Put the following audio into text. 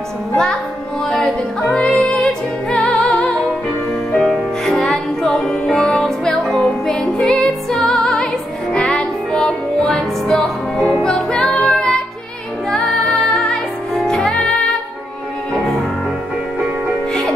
To laugh more than I do now, and the world will open its eyes, and for once the whole world will recognize Carrie.